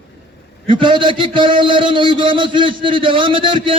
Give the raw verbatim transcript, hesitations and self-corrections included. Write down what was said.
Yukarıdaki kararların uygulama süreçleri devam ederken